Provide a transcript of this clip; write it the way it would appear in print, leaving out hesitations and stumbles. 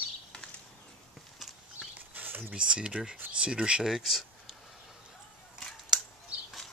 Maybe cedar shakes.